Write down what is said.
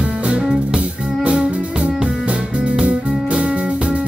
(no speech)